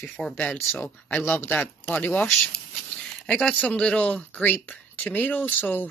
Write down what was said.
Before bed, so I love that body wash. I got some little grape tomatoes, so